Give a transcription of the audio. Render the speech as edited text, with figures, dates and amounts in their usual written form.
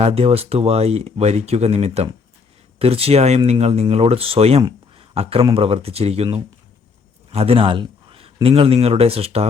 ആരാധ്യവസ്തുവായി വരിക്കുക നിമിത്തം തീർച്ചയായും നിങ്ങൾ നിങ്ങളോട് സ്വയം അക്രമം പ്രവർത്തിച്ചിരിക്കുന്നു. അതിനാൽ നിങ്ങൾ നിങ്ങളുടെ സൃഷ്ടാ.